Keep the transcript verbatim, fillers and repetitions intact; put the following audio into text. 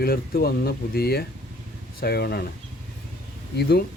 കിളിർത്ത് വന്ന പുതിയ സയോണാണ് ഇതും.